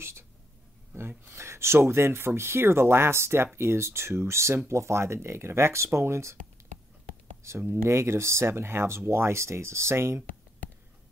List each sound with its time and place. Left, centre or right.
0.9 s speech: right
7.6 s speech: right